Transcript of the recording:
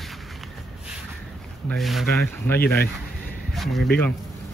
Đây là ra nó gì đây? Mọi người biết không?